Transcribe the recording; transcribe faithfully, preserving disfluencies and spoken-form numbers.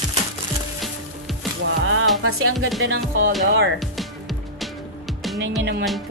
Wow! Kasi ang ganda ng color. Tingnan niyo naman.